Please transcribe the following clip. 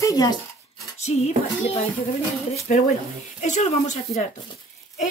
Ellas. Sí, me parece que venían tres, pero bueno, eso lo vamos a tirar todo.